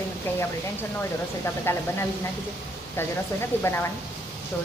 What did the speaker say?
કંઈ આપણે ટેન્શન ન હોય, તો રસોઈ તો આપણે કાલે બનાવી જ નાખી છે, તો આજે રસોઈ નથી બનાવવાની. તો.